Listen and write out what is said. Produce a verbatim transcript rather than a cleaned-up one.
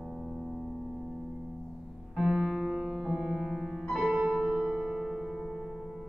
(no speech)